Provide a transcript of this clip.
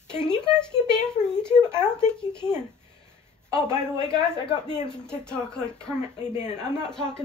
Can you guys get banned from YouTube? I don't think you can. Oh, by the way, guys, I got banned from TikTok, like permanently banned. I'm not talking.